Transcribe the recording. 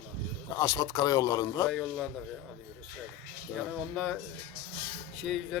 Asfalt karayollarında. Karayollarında alıyoruz. Evet. Yani onlar şey üzerinde.